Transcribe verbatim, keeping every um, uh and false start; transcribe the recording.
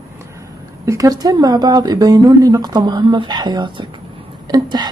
الكرتين مع بعض يبينون لي نقطة مهمة في حياتك. أنت.